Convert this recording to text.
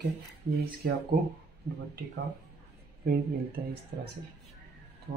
ठीक है, ये इसके आपको दुपट्टे का प्रिंट मिलता है इस तरह से। तो।